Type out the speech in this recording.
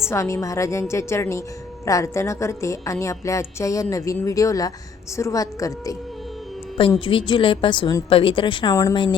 स्वामी महाराजांच्या चरणी प्रार्थना करते आणि आपल्या आजच्या या नवीन व्हिडिओला सुरुवात करते. 25 जुलैपासून पवित्र श्रावण महिन्याची.